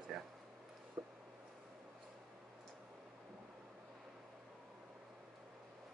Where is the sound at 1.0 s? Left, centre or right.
Right.